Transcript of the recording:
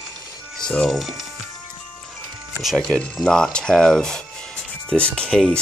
So, wish I could not have this case.